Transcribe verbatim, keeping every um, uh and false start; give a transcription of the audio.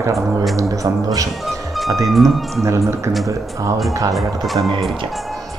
കടന്നുപോയതിന്റെ സന്തോഷം അതെന്നും നിലനിൽക്കുന്നത് ആ ഒരു കാലഘട്ടത്തിൽ തന്നെയായിരിക്കാം.